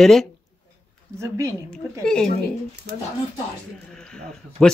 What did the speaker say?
Dzã bini, putem. Bini. Voi.